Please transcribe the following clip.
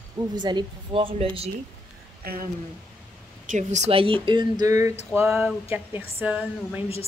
où vous allez pouvoir loger. Que vous soyez une, deux, trois ou quatre personnes, ou même juste.